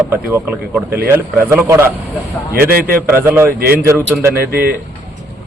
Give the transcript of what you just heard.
ప్రతి ఒక్కరికి కూడా తెలియాలి. ప్రజలు కూడా ఏదైతే ప్రజలు ఏం జరుగుతుందనేది.